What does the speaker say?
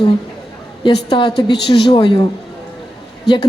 Я стала тобі чужою, як.